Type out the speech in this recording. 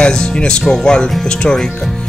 As UNESCO World Historic.